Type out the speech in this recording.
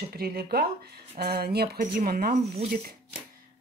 Прилегал, необходимо нам будет.